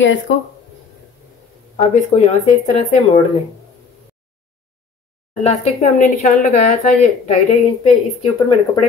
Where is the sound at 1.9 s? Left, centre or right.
Left.